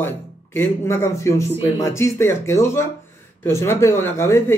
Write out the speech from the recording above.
Que es una canción súper machista y asquerosa, pero se me ha pegado en la cabeza.